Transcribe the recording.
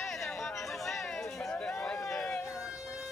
They're walking away.